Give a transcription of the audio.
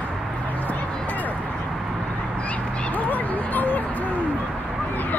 Who are you going to?